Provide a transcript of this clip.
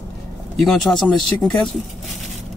You gonna try some of this chicken, Kezzie?